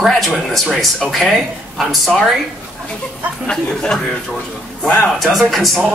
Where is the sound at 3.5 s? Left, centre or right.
Centre.